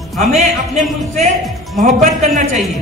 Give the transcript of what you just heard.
हमें अपने मुल्क से मोहब्बत करना चाहिए।